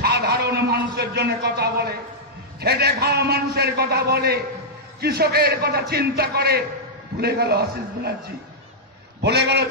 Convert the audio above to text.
সাধারণ মানুষের জন্য কথা বলে, খেটে খাওয়া মানুষের কথা বলে, কৃষকের কথা চিন্তা করে। ভুলে গেল আশিস ব্যানার্জি, বলে গেল।